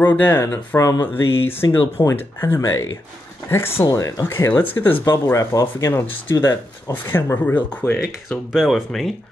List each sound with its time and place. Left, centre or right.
0.0 s speech: left
0.7 s speech: left
1.2 s speech: left
4.5 s speech: left
5.1 s speech: left
6.4 s speech: left
8.5 s speech: centre